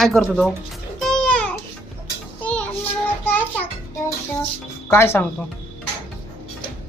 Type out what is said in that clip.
काय करतो तो? मला काय सांगतो? काय सांगतो?